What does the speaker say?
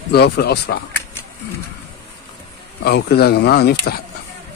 ضوافر أسرع اهو كده يا جماعة. نفتح.